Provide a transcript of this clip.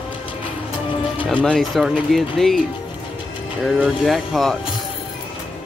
That money's starting to get deep. There's our jackpots.